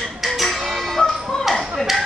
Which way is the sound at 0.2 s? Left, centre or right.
Centre.